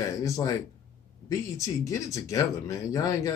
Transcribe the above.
And it's like, BET, get it together, man. Y'all ain't got.